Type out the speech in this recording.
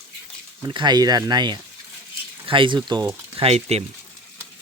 มันไข่อยู่ด้านในอะ ไข่สุโต ไข่เต็ม